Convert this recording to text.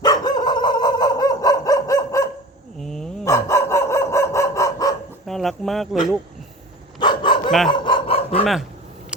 น่ารักมากเลยลูก มา นี่มา